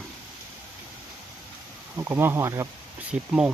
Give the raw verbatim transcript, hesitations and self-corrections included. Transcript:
เขาก็มาหอดครับสิบโมง